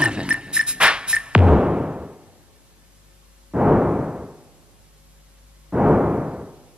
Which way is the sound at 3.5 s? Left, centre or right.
Right.